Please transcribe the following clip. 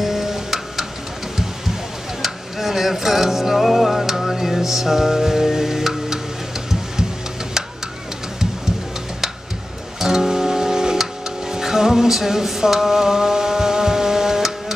Even if there's no one on your side. Come too far.